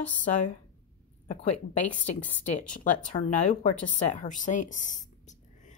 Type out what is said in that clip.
Just so. A quick basting stitch lets her know where to set her seams.